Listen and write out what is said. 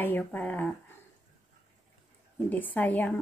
Tayo para hindi sayang.